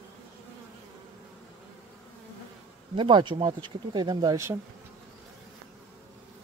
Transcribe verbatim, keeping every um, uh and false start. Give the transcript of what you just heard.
Не бачу маточки тут, йдемо далі.